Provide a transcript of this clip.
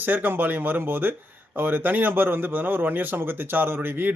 சேர்க்கம்பாளையம் வரும்போது ஒரு தனிநபர் வந்து பார்த்தீங்கன்னா ஒரு வன்னியர் சமூகத்தை சார்ந்தவருடைய வீடு.